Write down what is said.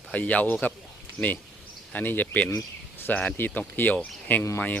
พะเยาครับ นี่ อันนี้จะเป็นสถานที่ท่องเที่ยวแห่งใหม่